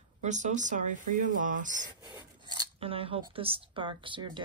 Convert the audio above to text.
We're so sorry for your loss, and I hope this sparks your day.